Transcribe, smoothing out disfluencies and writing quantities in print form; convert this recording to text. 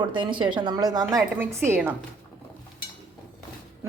കൊടുത്തതിന് ശേഷം നമ്മൾ നന്നായിട്ട് മിക്സ് ചെയ്യണം.